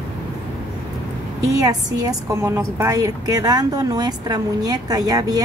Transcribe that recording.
Y así es como nos va a ir quedando nuestra muñeca ya bien.